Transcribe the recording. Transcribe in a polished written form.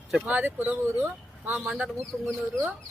మాది కురవూరు, మా మండలము పుంగనూరు.